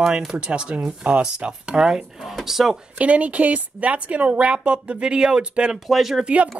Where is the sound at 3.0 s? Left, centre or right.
Right.